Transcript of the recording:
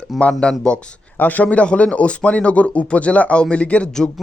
Mannan box. আসামিরা হলেন ওসমানীনগর উপজেলা আওয়ামী লীগের যুগ্ম